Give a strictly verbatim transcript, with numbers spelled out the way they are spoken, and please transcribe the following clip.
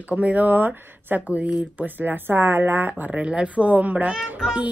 Comedor, sacudir pues la sala, barrer la alfombra y